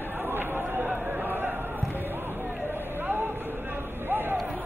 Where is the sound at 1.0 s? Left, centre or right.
Right.